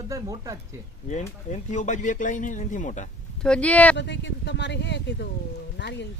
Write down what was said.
બધા મોટા જ છે. એનથી ઓ બાજુ એક લાઈન હે, એનથી મોટા. જોજે. બધે કીધું તમારે હે, કીધું નારિયેલ.